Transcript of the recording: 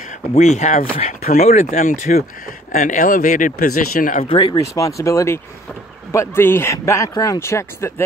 We have promoted them to an elevated position of great responsibility, but the background checks that